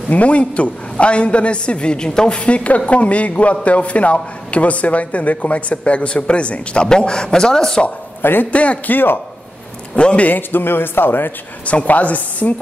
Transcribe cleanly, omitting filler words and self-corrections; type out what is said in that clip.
Muito ainda nesse vídeo. Então fica comigo até o final que você vai entender como é que você pega o seu presente, tá bom? Mas olha só, a gente tem aqui, ó, o ambiente do meu restaurante. São quase 5